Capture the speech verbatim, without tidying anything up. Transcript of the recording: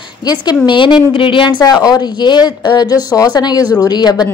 ये इसके main ingredients है और ये जो सॉस है ना ये ज़रूरी है बनने।